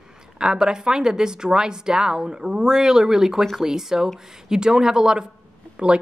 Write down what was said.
But I find that this dries down really, really quickly, so you don't have a lot of like